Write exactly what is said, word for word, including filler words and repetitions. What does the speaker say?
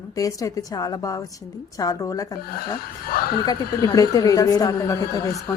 Taste అయితే చాలా బాగా వచ్చింది. చాలా రోజులకు అనమాట. ఎందుకంటే ఇప్పుడు ఇప్పుడైతే వేడి వేడి మునగాకైతే వేసుకొని.